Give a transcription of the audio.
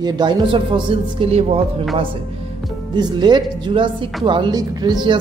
ये dinosaur fossils के लिए बहुत फेमस है। This late Jurassic to early Cretaceous.